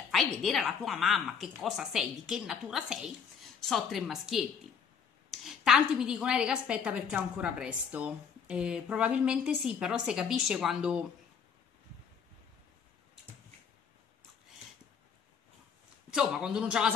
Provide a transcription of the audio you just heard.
Fai vedere alla tua mamma che cosa sei, di che natura sei, so tre maschietti. Tanti mi dicono: Erika, aspetta perché è ancora presto. Probabilmente sì, però si capisce quando, insomma, quando non c'ha la